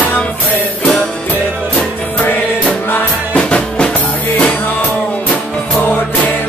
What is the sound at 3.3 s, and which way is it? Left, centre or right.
Music, left.